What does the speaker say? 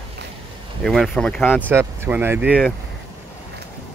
It went from a concept to an idea.